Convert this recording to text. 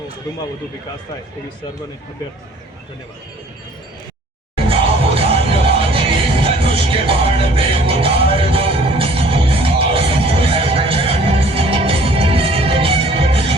વધુમાં વધુ વિકાસ થાય એવી સર્વને અભ્યર્થના. ધન્યવાદ. धनुष के बाण पे उतार दो।